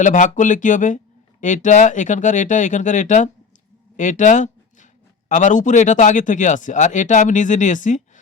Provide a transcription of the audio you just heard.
তাহলে ভাগ করলে কি হবে? এটা এখানকার, এটা এখানকার, এটা এটা আমার উপরে, এটা তো আগে থেকে আছে, আর এটা আমি নিজে নিয়েছি।